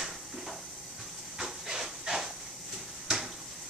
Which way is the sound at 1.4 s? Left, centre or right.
Centre.